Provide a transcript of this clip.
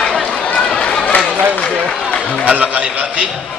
ܗܠ ܩܐ ܐܝܒܬܝ.